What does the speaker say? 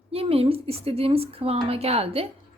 Yemeğimiz istediğimiz kıvama geldi.